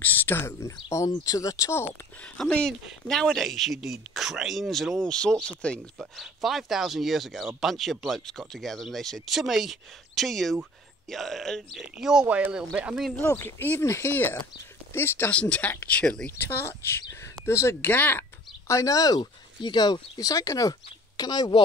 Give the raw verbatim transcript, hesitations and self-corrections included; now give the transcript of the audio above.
Stone onto the top. I mean, nowadays you need cranes and all sorts of things, but five thousand years ago, a bunch of blokes got together and they said, to me, to you, uh, your way a little bit. I mean, look, even here, this doesn't actually touch. There's a gap. I know. You go, is that gonna, can I